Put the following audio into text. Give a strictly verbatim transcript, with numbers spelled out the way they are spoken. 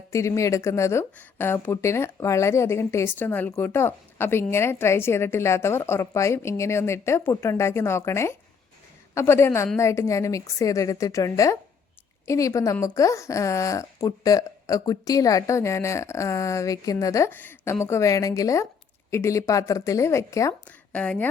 തിരുമ്മിയെടുക്കുന്നതും പുട്ടിന് വളരെയധികം ടേസ്റ്റ് നൽകും കേട്ടോ. അപ്പോൾ ഇങ്ങനെ ട്രൈ ചെയ്തിട്ടില്ലാത്തവർ ഉറപ്പായും ഇങ്ങനെ ഒന്നിട്ട് പുട്ടുണ്ടാക്കി നോക്കണേ. അപ്പോൾ അതേ നന്നായിട്ട് ഞാൻ മിക്സ് ചെയ്തെടുത്തിട്ടുണ്ട്. ഇനിയിപ്പം നമുക്ക് പുട്ട് കുറ്റിയിലാട്ടോ ഞാൻ വെക്കുന്നത്. നമുക്ക് വേണമെങ്കിൽ ഇഡ്ഡലി പാത്രത്തിൽ വെക്കാം. ഞാൻ.